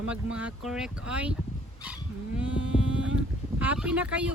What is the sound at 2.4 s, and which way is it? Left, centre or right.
Livestock, centre.